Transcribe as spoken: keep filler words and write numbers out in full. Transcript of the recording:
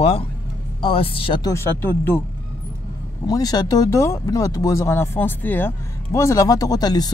Awa château château d'eau. Omoni château d'eau, bino bato bozalaka na France te, bozala avant tokota.